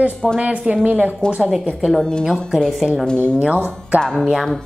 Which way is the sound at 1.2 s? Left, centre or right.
Left.